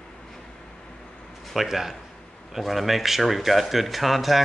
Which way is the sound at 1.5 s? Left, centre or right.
Centre.